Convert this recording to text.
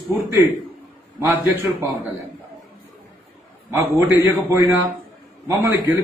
స్ఫూర్తి మా అధ్యక్షుడు పవన్ కళ్యాణ్ గారు. మాకు ఓటు వేయకపోయినా మమ్మల్ని.